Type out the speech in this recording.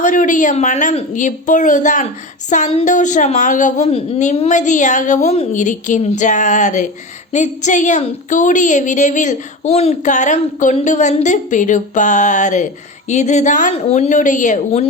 அவருடைய மனம் இப்பொழுதுதான் சந்தோஷமாகவும் நிம்மதியாகவும் இருக்கின்றார். நிச்சயம் கூடிய விரைவில் உன் கரம் கொண்டு வந்து பிடிப்பார். இதுதான் உன்னுடைய.